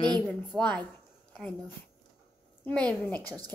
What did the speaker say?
They even fly, kind of. Made of an exoskeleton.